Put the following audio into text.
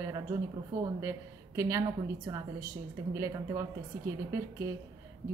Ragioni profonde che ne hanno condizionate le scelte. Quindi lei tante volte si chiede perché di